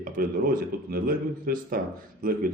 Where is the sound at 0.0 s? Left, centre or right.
Right.